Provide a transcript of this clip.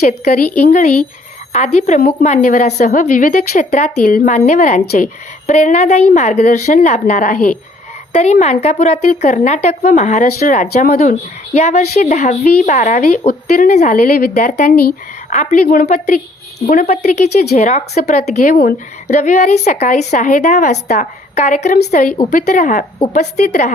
शेतकरी इंगळी आदी प्रमुख मान्यवरासह विविध क्षेत्रातील मान्यवरांचे प्रेरणादायी मार्गदर्शन लाभणार आहे. तरी मानकापुरातील कर्नाटक व महाराष्ट्र राज्यामधून यावर्षी 10वी 12वी उत्तीर्ण झालेले विद्यार्थ्यांनी आपली गुणपत्रिकेची झेरॉक्स प्रत घेऊन रविवारी सकाळी 10:30 वाजता कार्यक्रमस्थळी उपस्थित राहा.